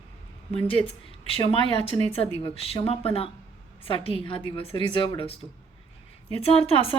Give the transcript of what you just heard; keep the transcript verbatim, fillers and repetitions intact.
म्हणजेच क्षमा याचनेचा दिवस, क्षमापणासाठी हा दिवस रिझर्वड असतो. याचा अर्थ असा.